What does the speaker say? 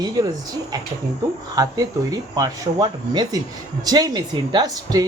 নিয়ে চলে এসেছি একটা কিন্তু হাতে তৈরি 500 ওয়াট মেশিন, যেই মেশিনটা।